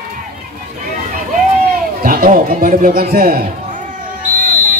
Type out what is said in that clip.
Cato kembali melakukan serve.